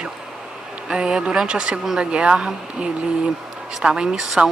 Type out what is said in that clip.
Durante a Segunda Guerra, ele estava em missão.